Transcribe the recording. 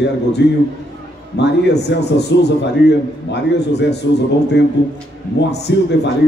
Godinho, Maria Celsa Souza Faria, Maria José Souza Bom Tempo, Moacir de Faria.